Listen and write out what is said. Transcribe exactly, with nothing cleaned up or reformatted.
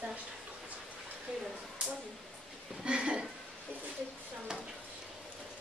Да. Ой. Если так самое.